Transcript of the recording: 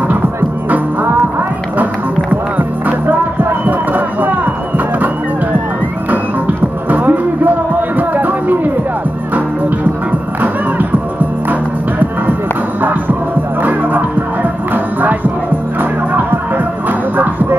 Ага. Так. Фігаро. 50 на 50.